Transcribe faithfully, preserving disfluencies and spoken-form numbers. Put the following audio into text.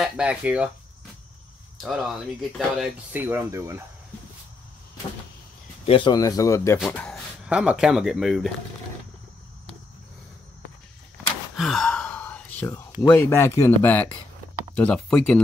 Back here. Hold on, let me get y'all there to see what I'm doing. This one is a little different. How my camera get moved? So, way back here in the back, there's a freaking